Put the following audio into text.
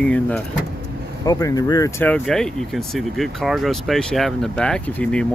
Opening the rear tailgate, you can see the good cargo space you have in the back if you need more.